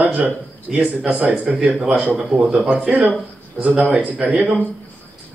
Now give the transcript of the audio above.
Также, если касается конкретно вашего какого-то портфеля, задавайте коллегам.